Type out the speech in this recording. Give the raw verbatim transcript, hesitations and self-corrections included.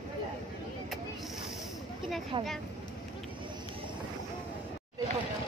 किन खाता?